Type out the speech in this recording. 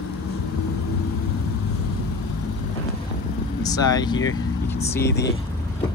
Inside here, you can see the